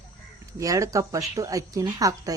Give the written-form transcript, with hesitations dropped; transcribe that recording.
2 ಕಪ್ಪಷ್ಟು ಅಕ್ಕಿನ ಹಾಕ್ತಾ.